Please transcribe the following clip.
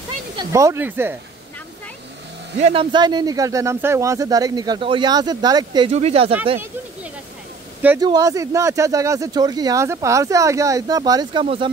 बहुत रिस्क है। ये नमसाई नहीं निकलता है, नमसाई वहाँ से डायरेक्ट निकलता है और यहाँ से डायरेक्ट तेजू भी जा सकते हैं। तेजू निकलेगा शायद। तेजू वहाँ से इतना अच्छा जगह से छोड़ के यहाँ से पहाड़ से आ गया, इतना बारिश का मौसम।